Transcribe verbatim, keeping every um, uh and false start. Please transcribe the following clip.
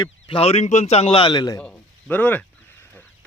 Flowering पण चांगलं आलेलं आहे, बरोबर आहे.